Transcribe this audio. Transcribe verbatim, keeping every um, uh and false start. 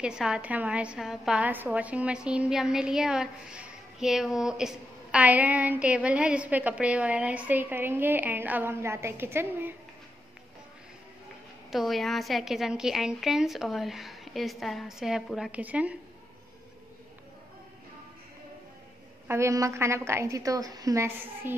के साथ है हमारे साथ पास वॉशिंग मशीन भी हमने ली है और ये वो इस आयरन टेबल है जिस पे कपड़े वगैरह इस्त्री करेंगे। एंड अब हम जाते हैं किचन में। तो यहाँ से है किचन की एंट्रेंस और इस तरह से है पूरा किचन। अभी अम्मा खाना पका रही थी तो मैसी।